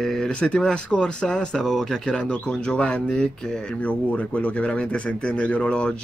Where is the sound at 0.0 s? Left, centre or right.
Centre.